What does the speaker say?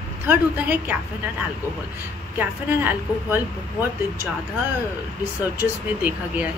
Third होता है caffeine and alcohol. Caffeine and alcohol बहुत ज़्यादा रिसर्चेस में देखा गया है।